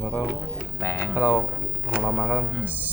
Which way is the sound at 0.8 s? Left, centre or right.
Left.